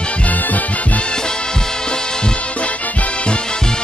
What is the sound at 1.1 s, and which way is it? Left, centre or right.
Music, left.